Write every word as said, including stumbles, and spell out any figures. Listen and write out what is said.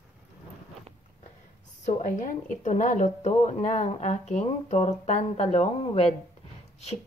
So, ayan, ito na, luto ng aking tortang talong with chicken.